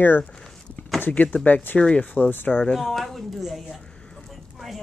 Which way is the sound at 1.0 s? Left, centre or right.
Left.